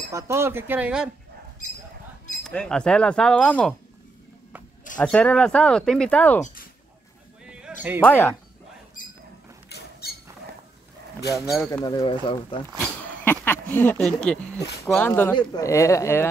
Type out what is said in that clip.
Para todo el que quiera llegar. Sí. Hacer el asado, vamos. Hacer el asado, está invitado. Sí, vaya. Ya mero que no le voy a gustar. Es que, ¿cuándo no? Era.